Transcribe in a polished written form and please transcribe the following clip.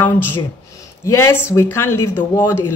You. Yes, we can't leave the world.